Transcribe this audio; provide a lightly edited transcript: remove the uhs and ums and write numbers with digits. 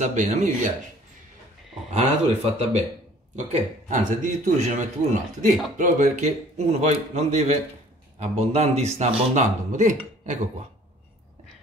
Bene, a me piace. Oh, la natura è fatta bene, ok? Anzi, addirittura ce ne metto pure un altro, proprio perché uno poi non deve abbondandis abbondandum, ecco qua.